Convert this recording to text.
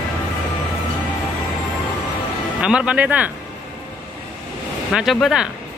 Amar pandai tak? Nak coba tak?